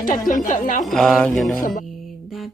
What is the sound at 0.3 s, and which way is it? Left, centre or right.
Speech, left.